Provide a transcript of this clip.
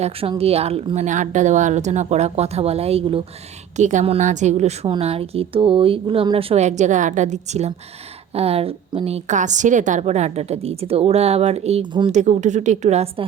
একসঙ্গে মানে আড্ডা দেওয়া, আলোচনা করা, কথা বলা, এইগুলো কে কেমন আছে এগুলো শোনা আর কি। তো ওইগুলো আমরা সব এক জায়গায় আড্ডা দিচ্ছিলাম। আর মানে কাজ সেরে তারপরে আড্ডাটা দিয়েছি। তো ওরা আবার এই ঘুম থেকে উঠে টুঠে একটু রাস্তায়।